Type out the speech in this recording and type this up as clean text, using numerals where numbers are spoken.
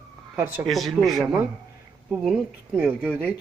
Parça koptuğu Ezilmiş. zaman bu bunu tutmuyor, gövdeyi.